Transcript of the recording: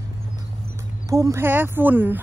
ภูมิแพ้ฝุ่น